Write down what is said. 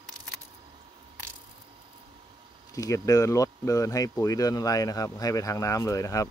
ขี้เกียจเดินรถเดินให้ปุ๋ยเดินอะไรนะครับ ให้ไปทางน้ำเลยนะครับ